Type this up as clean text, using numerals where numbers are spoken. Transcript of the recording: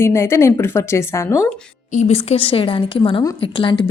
దీన్ని అయితే నేను ప్రిఫర్ చేశాను. ఈ బిస్కెట్స్ చేయడానికి మనం ఎట్లాంటి